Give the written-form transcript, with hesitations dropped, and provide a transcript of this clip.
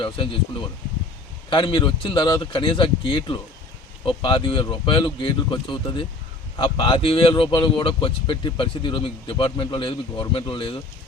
వ్యవసాయం చేసుకునేవారు. కానీ మీరు వచ్చిన తర్వాత కనీసం ఆ గేట్లు ఓ 25,000 రూపాయలు గేట్లు ఖర్చు అవుతుంది. ఆ 25,000 రూపాయలు కూడా ఖర్చు పెట్టి పరిస్థితి ఈరోజు మీకు డిపార్ట్మెంట్లో లేదు, మీ గవర్నమెంట్లో లేదు.